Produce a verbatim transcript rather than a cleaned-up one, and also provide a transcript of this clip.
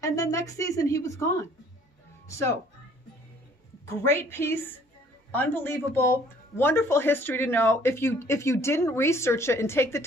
And then next season he was gone. So, great piece, unbelievable, wonderful history to know. If you if you didn't research it and take the